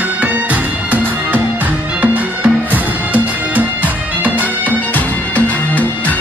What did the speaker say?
(no speech)